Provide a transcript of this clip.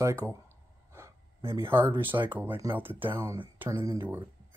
Maybe hard recycle, like melt it down and turn it into a